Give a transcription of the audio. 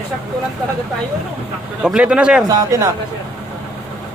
Sakto lang talaga tayo, ano? Kompleto na, sir. Sa atin ah.